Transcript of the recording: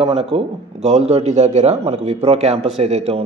మనకు గౌలిదొడ్డి దగ్గర మనకు విప్రో క్యాంపస్ ఏదైతే